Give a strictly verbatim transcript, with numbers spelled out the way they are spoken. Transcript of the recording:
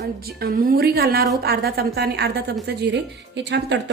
मोहरी घालणार आहोत अर्धा चमचा आणि अर्धा चमचा जिरे. हे छान तडतड.